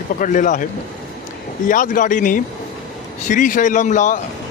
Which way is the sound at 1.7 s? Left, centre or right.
Left.